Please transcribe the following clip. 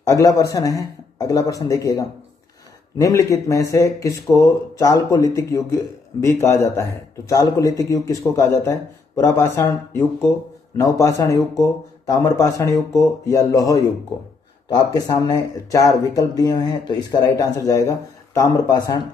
अगला प्रश्न है, अगला प्रश्न देखिएगा, निम्नलिखित में से किसको चालकोलिथिक युग भी कहा जाता है? तो चालकोलिथिक युग किसको कहा जाता है? पुरापाषाण युग को, नवपाषाण युग को, ताम्रपाषाण युग को या लौह युग को? तो आपके सामने चार विकल्प दिए हुए हैं, तो इसका राइट आंसर जाएगा ताम्रपाषाण।